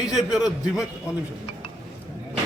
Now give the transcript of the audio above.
ಬಿಜೆಪಿಯವರು ದಿಮ, ಒಂದು ನಿಮಿಷ.